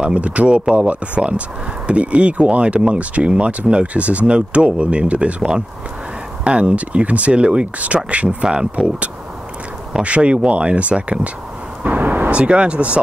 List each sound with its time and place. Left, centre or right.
0.0 s speech: right
11.8 s a sound: right
12.3 s speech: right